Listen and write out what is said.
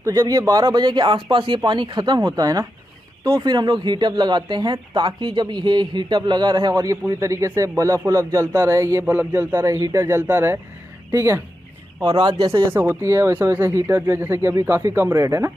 तो जब ये 12 बजे के आसपास ये पानी ख़त्म होता है ना, तो फिर हम लोग हीटअप लगाते हैं, ताकि जब ये हीटअप लगा रहे और ये पूरी तरीके से बल्ब वल्ब जलता रहे, ये बल्ब जलता रहे, हीटर जलता रहे, ठीक है। और रात जैसे जैसे होती है वैसे वैसे हीटर जो है, जैसे कि अभी काफ़ी कम रेट है ना।